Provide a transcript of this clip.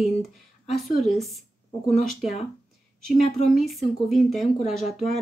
A surâs, o cunoștea și mi-a promis în cuvinte încurajatoare.